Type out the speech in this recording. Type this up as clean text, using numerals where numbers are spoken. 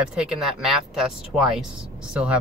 I've taken that math test twice, still haven't.